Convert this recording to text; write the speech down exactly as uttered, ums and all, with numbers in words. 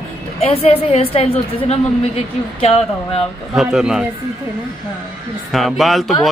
तो ऐसे ऐसे हेयर स्टाइल्स होते थे ना मम्मी के कि क्या बताऊँ मैं आपको। खतरनाक। थे ना। हाँ, हाँ बाल तो बहुत।